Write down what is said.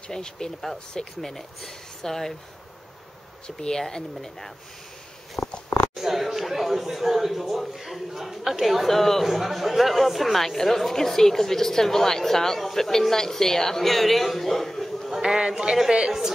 Train should be in about 6 minutes, so should be here any minute now. Okay, so we're at open mic. I don't know if you can see because we just turned the lights out, but Midnight's here. And in a bit,